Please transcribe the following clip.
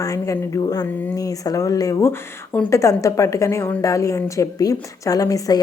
ఆయనకి అన్ని సెలవులు లేవు, ఉంటే తనతో పాటుగానే ఉండాలి అని చెప్పి చాలా మిస్ అయ్యాను.